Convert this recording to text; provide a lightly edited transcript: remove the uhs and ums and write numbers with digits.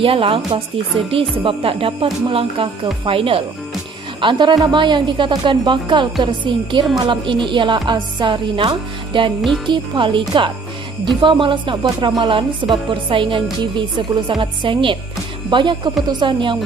Ialah pasti sedih sebab tak dapat melangkah ke final. Antara nama yang dikatakan bakal tersingkir malam ini ialah Azarina dan Nikki Palikat. Diva malas nak buat ramalan sebab persaingan GV10 sangat sengit. Banyak keputusan yang